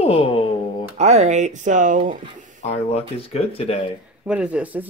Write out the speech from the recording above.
All right, so our luck is good today. What is this? This